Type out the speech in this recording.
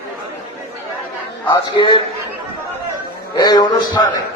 আজকের এই অনুষ্ঠানে।